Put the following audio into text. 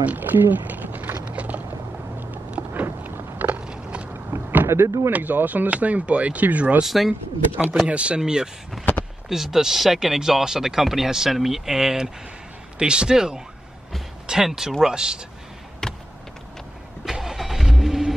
Key. I did do an exhaust on this thing, but it keeps rusting. The company has sent me this is the second exhaust that the company has sent me, and they still tend to rust.